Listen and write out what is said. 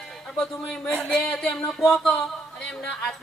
અને બધું મેં લે તો એમને પોક અને એમને.